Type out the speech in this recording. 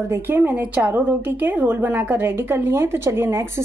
और देखिए मैंने चारों रोटी के रोल बनाकर रेडी कर लिए हैं। तो चलिए नेक्स्ट।